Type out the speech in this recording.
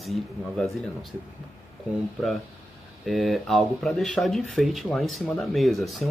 Uma vasilha não, você compra algo para deixar de enfeite lá em cima da mesa.